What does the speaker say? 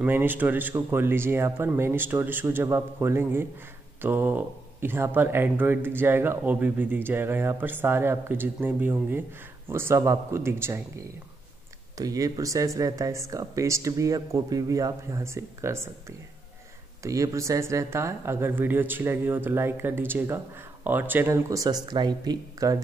Main storage को खोल लीजिए। यहाँ पर मेन स्टोरेज को जब आप खोलेंगे तो यहाँ पर एंड्रॉयड दिख जाएगा, OBB दिख जाएगा। यहाँ पर सारे आपके जितने भी होंगे वो सब आपको दिख जाएंगे। तो ये प्रोसेस रहता है इसका। पेस्ट भी या कॉपी भी आप यहाँ से कर सकते हैं। तो ये प्रोसेस रहता है। अगर वीडियो अच्छी लगी हो तो लाइक कर दीजिएगा और चैनल को सब्सक्राइब भी कर।